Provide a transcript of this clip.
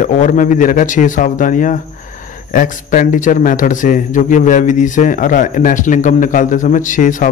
और मैं भी दे रखा है 6 सावधानियां एक्सपेंडिचर मेथड से, जो कि व्यय विधि से नेशनल इनकम निकालते समय 6।